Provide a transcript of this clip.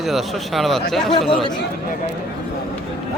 দর্শক, ষাঁড় বাচ্চা, সুন্দর বাচ্চা।